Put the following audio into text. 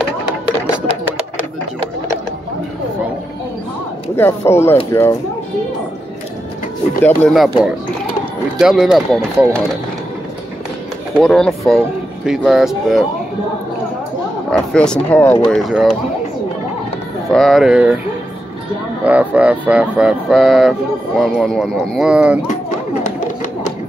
What's the point in the joint? 4. We got 4 left, y'all. We doubling up on it. We doubling up on the 400. Quarter on the 4. Pete last bet. I feel some hard ways, y'all. 5 there. 5, 5, 5, 5, 5. 1, 1, 1, 1, 1.